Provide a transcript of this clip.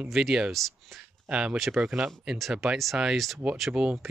Videos, which are broken up into bite-sized, watchable